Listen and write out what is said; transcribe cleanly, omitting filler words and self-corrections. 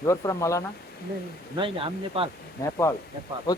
You are from Malana? नहीं, हम Nepal. Nepal. Nepal.